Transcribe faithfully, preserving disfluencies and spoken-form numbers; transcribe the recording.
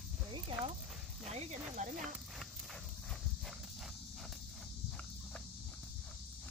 There you go. Now you're getting it. Let him out.